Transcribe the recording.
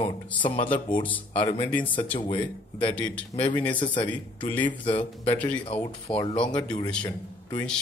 Note, some motherboards are made in such a way that it may be necessary to leave the battery out for longer duration to ensure.